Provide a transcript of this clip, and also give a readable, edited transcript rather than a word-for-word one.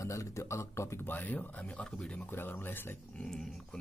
अलिकति अलग टपिक भयो, हामी अर्को भिडियोमा कुरा गरौँला यसलाई।